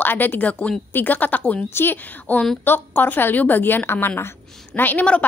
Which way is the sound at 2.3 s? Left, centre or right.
Left.